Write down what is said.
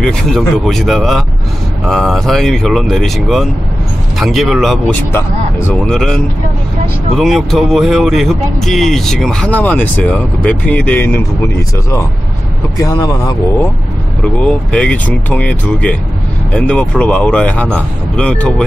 200편 정도 보시다가 사장님이 결론 내리신 건 단계별로 해보고 싶다. 그래서 오늘은 무동력 터보 회오리 흡기 지금 하나만 했어요. 그 매핑이 되어 있는 부분이 있어서 흡기 하나만 하고, 그리고 배기 중통에 2개, 엔드머플러 마우라에 하나, 무동력 터보.